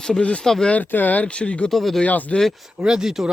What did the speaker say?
Sobie zestawy RTR, czyli gotowe do jazdy, ready to.